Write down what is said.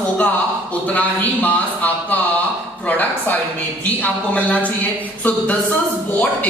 होगा उतना ही मास आपका प्रोडक्ट साइड में भी आपको मिलना चाहिए। So this is what.